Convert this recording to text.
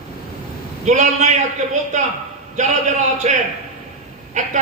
দুলাল নাই আজকে বলতাম, যারা যারা আছেন একটা।